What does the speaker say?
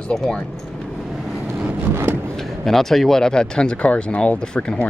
The horn. And I'll tell you what, I've had tons of cars and all of the freaking horns.